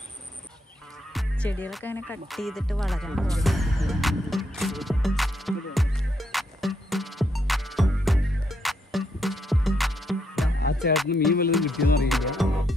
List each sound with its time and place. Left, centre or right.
1.1 s music: centre
10.6 s music: left
11.5 s music: centre